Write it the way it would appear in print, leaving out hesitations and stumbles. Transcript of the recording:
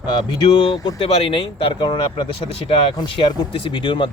Video করতে পারি নাই, তার কারণে আপনাদের সাথে সেটা এখন শেয়ার করতেছি ভিডিওর মাধ্যমে।